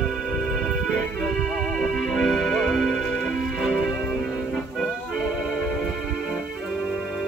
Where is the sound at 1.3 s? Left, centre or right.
Centre.